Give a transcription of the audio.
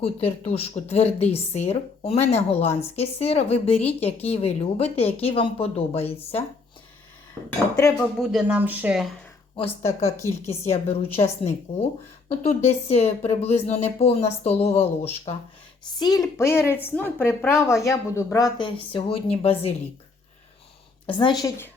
Тертушку твердий сир. У мене голландський сир. Ви беріть, який ви любите, який вам подобається. Треба буде нам ще ось така кількість, я беру часнику. Ну, тут десь приблизно неповна столова ложка. Сіль, перець, ну і приправа, я буду брати сьогодні базилік. Значить,